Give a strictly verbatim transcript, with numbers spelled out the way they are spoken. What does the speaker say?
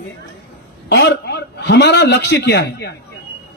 और हमारा लक्ष्य क्या है?